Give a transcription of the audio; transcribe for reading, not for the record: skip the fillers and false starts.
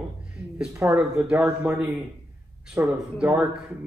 Is part of the dark money, sort of dark.